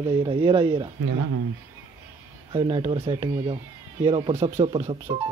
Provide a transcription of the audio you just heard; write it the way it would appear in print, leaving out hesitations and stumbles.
ये रहा, ये रहा, ये रहा। ये ना, हाँ। अभी नेटवर्क सेटिंग में जाओ, ये रहा ऊपर, सबसे ऊपर, सबसे ऊपर।